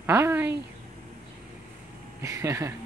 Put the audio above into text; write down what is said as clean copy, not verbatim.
Hi.